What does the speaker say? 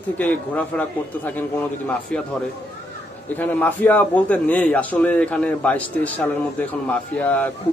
থেকে ঘোরাফেরা করতে থাকেন, কোনো যদি মাফিয়া ধরে, এখানে মাফিয়া বলতে নেই আসলে। এখানে 22-23 সালের মধ্যে এখন মাফিয়া খুব।